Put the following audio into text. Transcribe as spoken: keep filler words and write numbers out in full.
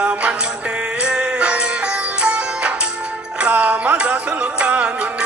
మంటే రామదాసును తాను.